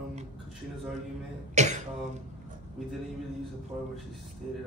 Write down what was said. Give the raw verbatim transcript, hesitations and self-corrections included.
From Katrina's argument, um, we didn't really use the part where she stated.